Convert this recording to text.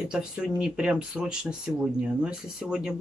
Это все не прям срочно сегодня. Но если сегодня